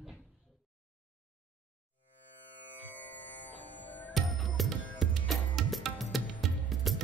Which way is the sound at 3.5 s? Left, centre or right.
Left.